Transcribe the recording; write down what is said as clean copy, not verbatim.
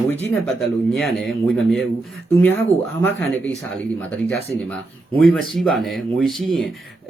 ငွေကြေးနဲ့ပတ်သက်လို့ညံ့တယ်ငွေမမြဲဘူး။သူများကိုအာမခံတဲ့ကိစ္စလေးတွေမှာသတိထားစင်နေမှာငွေမရှိပါနဲ့။ငွေရှိရင်